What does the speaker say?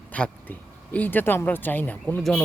থাকতে। এইটা তো আমরা চাই না কোনো জন।